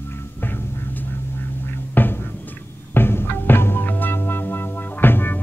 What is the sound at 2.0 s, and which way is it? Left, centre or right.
Music, left.